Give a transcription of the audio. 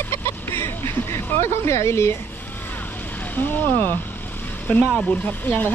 โอ้ยของแท้อีหลี โอ้ เพิ่นมาเอาบุญครับอิหยังล่ะ